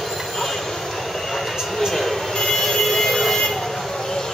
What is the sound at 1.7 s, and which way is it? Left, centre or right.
Vehicle, centre.